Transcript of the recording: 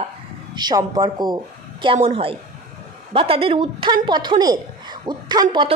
সম্পর্ক কেমন হয় বা তাদের উত্থান পতন।